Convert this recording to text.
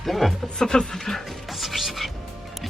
Değil mi? 0-0. 0-0.